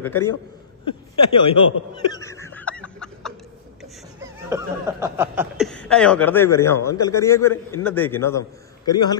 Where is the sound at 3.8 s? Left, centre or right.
Centre.